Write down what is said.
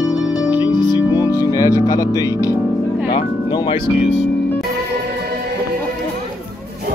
15 segundos em média cada take, tá? Não mais que isso.